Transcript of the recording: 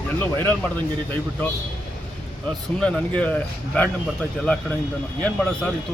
ಎಲ್ಲೂ ವೈರಲ್ ಮಾಡ್ದಂಗಿರಿ ದಯವಿಟ್ಟು. ಸುಮ್ಮನೆ ನನಗೆ ಬ್ಯಾಡ್ ನೇಮ್ ಬರ್ತೈತೆ ಎಲ್ಲ ಕಡೆಯಿಂದನೂ. ಏನು ಮಾಡೋದು ಸರ್? ಇದು.